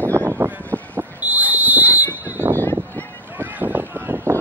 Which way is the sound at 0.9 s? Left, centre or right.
Right.